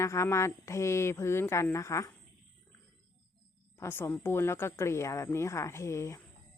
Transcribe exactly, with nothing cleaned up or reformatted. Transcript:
นะคะ มาเทพื้นกันนะคะ ผสมปูนแล้วก็เกลี่ยแบบนี้ค่ะ เท